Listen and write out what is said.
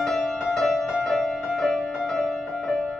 (no speech)